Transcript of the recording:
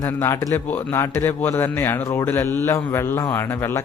നാട്ടിലെ പോലെ തന്നെയാണ്. റോഡിലെല്ലാം വെള്ളമാണ്. വെള്ള.